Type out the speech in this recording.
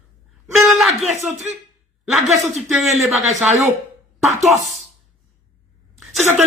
Mais la Grèce antique te les bagages ça yo, pathos. C'est ça que.